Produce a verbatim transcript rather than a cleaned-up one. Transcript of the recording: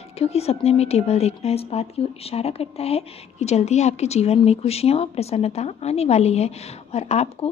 क्योंकि सपने में टेबल देखना इस बात की ओर इशारा करता है कि जल्दी आपके जीवन में खुशियाँ और प्रसन्नता आने वाली है और आपको।